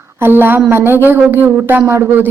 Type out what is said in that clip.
ಅಲ್ಲ, ಮನೆಗೆ ಹೋಗಿ ಊಟ ಮಾಡ್ಬೋದು.